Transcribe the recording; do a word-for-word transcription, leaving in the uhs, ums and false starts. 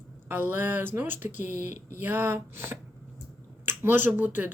Але, знову ж таки, я може бути.